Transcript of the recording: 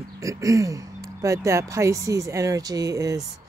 But that Pisces energy is